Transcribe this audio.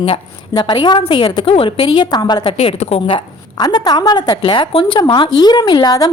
இந்த பரிகாரம் செய்யறதுக்கு ஒரு பெரிய தாம்பாளத்தட்டு எடுத்துக்கோங்க. அந்த தாம்பாளத்தட்டில் கொஞ்சமா ஈரம் இல்லாத